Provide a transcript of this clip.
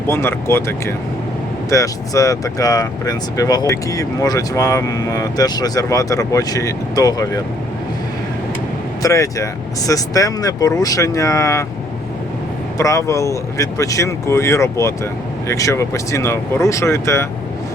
Або наркотики. Теж це така, в принципі, вагон, які можуть вам теж розірвати робочий договір. Третє. Системне порушення правил відпочинку і роботи. Якщо ви постійно порушуєте.